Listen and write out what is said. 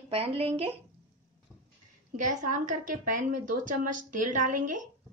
Pan लेंगे, gas on करके pan में 2 चम्मच तेल डालेंगे।